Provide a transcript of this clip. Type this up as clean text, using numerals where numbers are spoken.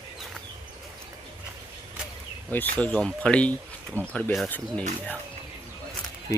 હોય જોમફળી, જોમફળ બે હશે નહીં.